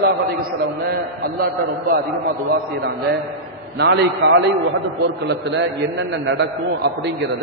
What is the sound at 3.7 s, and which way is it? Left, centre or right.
A man's voice, right.